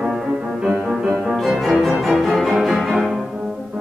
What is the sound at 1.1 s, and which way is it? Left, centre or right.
Music, centre.